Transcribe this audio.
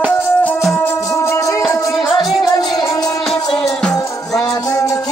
गुजरी थी हर गली में। बालन।